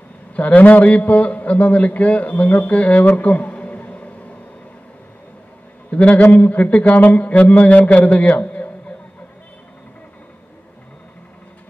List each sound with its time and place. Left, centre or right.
0.4 s a man's voice: left
5.9 s a man's voice: left
8.4 s a sound: left